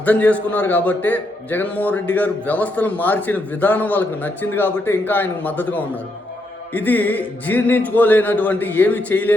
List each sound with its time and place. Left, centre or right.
0.0 s a man's voice: centre